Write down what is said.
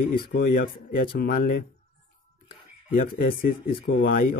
इसको x H मान ले, यक्स एक्सिस, इसको वाई।